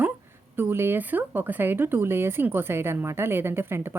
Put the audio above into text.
2 layers ఒక side, 2 layers ఇంకో side అనమాట. లేదంటే ఫ్రంట్.